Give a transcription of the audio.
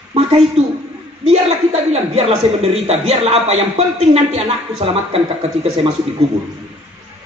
Maka itu, biarlah kita bilang, biarlah saya menderita, biarlah apa, yang penting nanti anakku selamatkan ketika saya masuk di kubur.